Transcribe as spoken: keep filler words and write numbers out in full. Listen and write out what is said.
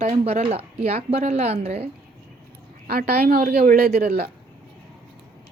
Time ಬರಲ್ಲ. ಯಾಕೆ ಬರಲ್ಲ ಅಂದರೆ ಆ ಟೈಮ್ ಅವ್ರಿಗೆ ಒಳ್ಳೆಯದಿರಲ್ಲ.